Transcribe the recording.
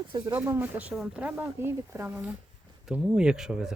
Все зробимо те, що вам треба, і відправимо. Тому, якщо ви